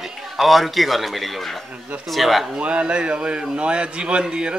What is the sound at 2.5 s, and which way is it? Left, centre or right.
Speech, right.